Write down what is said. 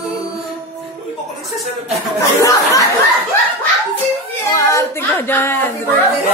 Oh, arte ka dyan.